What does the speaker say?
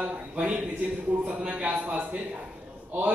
वहीं थे, चित्रकूट सतना के आसपास थे। और।